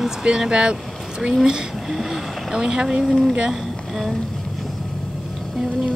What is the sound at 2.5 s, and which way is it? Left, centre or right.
Speech, centre.